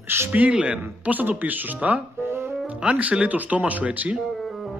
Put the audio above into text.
Spielen. Πώς θα το πεις σωστά; Άνοιξε, λέει, το στόμα σου έτσι.